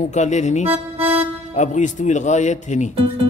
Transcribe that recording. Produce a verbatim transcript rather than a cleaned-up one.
هو كان لين هني، أبغي يستوي لغاية هني.